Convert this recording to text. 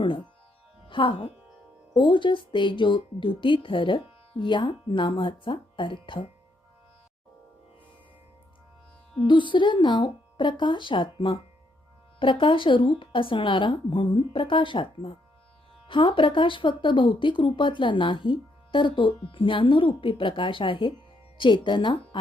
हा ओजस तेजो द्युतिधर या नामाचा अर्थ. दुसरं नाव प्रकाशात्मा, प्रकाशरूप असणारा म्हणून प्रकाशात्मा. हा प्रकाश फक्त भौतिक रूपातला नाही, तर तो ज्ञानरूपी प्रकाश आहे, चेतना.